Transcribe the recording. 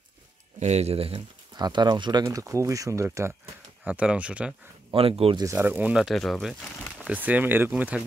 এই যে দেখেন হাতার অংশটা কিন্তু খুবই সুন্দর একটা, হাতার অংশটা অনেক গর্জিয়াস। আর ওড়নাটা এটা হবে তো সেম এরকমই থাকবে।